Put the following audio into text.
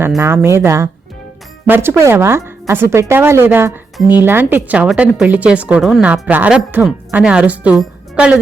నా మీద మర్చిపోయావా? అసలు పెట్టావా లేదా? నీలాంటి చవటని పెళ్లి చేసుకోవడం నా ప్రారబ్ధం అని అరుస్తూ కళ్ళు.